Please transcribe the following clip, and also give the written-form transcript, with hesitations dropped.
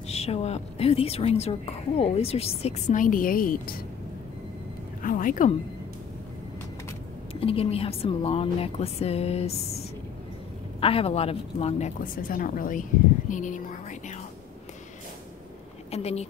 Show up. Oh, these rings are cool. These are $6.98. I like them. And again, we have some long necklaces. I have a lot of long necklaces. I don't really need any more right now. And then you